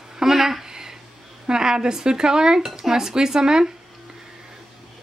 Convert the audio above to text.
I'm gonna add this food coloring. I'm gonna squeeze some in.